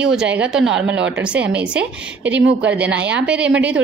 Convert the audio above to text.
हो जाएगा तो नॉर्मल वाटर से हमें इसे रिमूव कर देना है। यहाँ पे रेमेडी।